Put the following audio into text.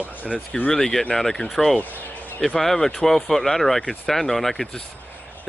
And it's really getting out of control. If I have a 12-foot ladder I could stand on, I could just